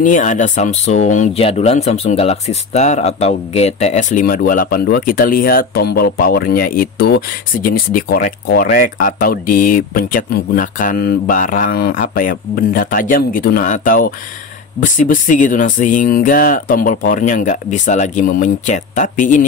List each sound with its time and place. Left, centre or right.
0.0 s speech: left